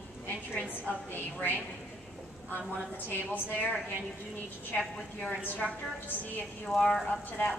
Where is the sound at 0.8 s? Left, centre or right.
Left.